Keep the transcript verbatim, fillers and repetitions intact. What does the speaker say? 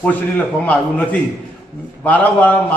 ઓસીડી લખવામાં આવ્યું નથી. વારંવાર.